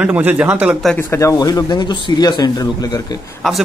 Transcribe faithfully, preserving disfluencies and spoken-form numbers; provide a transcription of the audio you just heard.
मुझे जहां तक लगता है कि इसका जवाब वही लोग देंगे जो सीरियस है इंटरव्यू को लेकर के। आपसे।